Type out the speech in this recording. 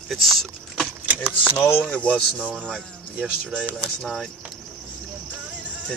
It's snow. It was snowing like yesterday, last night.